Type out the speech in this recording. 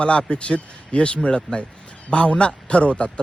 अपेक्षित यश मिळत नाही. भावना ठरवतात. तर.